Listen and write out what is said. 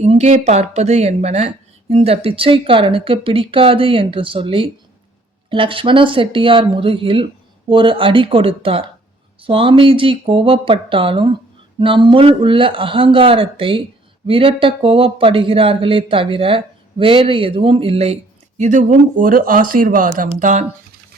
இங்கே பார்ப்பது என்பன இந்த பிச்சைக்காரனுக்கு பிடிக்காது என்று சொல்லி லக்ஷ்மண செட்டியார் முதுகில் ஒரு அடி கொடுத்தார். சுவாமிஜி கோபப்பட்டாலும் நம்முள் உள்ள அகங்காரத்தை விரட்ட கோபப்படுகிறார்களே தவிர வேறு எதுவும் இல்லை. இதுவும் ஒரு ஆசீர்வாதம்தான்.